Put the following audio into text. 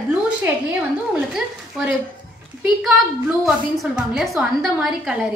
Blue ஷேட்லேயே வந்து உங்களுக்கு ஒரு பீகாக் ப்ளூ அப்படின்னு சொல்லுவாங்க இல்லையா, ஸோ அந்த மாதிரி கலர்.